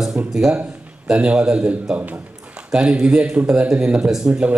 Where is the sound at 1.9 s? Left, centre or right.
Right.